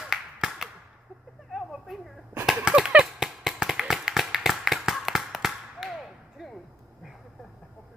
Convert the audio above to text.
Ow, my finger. Oh, dude.